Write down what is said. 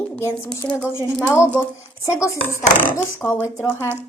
Więc musimy go wziąć mało, bo chcę go sobie zostawić do szkoły trochę.